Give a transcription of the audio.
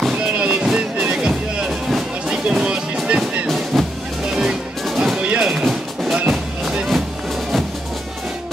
Plana docente de calidad, así como asistentes que saben apoyar a los docentes.